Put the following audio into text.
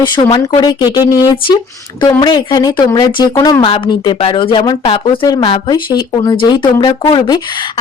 সমান করে কেটে নিয়েছি। তোমরা এখানে যে কোনো মাপ নিতে পারো, যেমন পাপোশের মাপ হয় সেই অনুযায়ী তোমরা করবে।